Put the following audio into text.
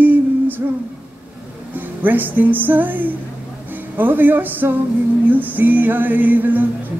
Seems wrong. Rest inside of your song and you'll see I've loved you.